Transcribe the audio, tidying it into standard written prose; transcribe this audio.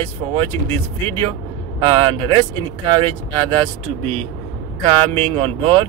For watching this video, and let's encourage others to be coming on board.